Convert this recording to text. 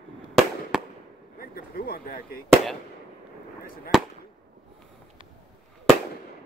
I like the blue on that cake. Yeah. That's a nice blue.